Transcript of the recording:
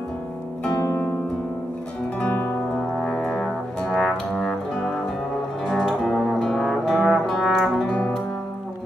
(no speech)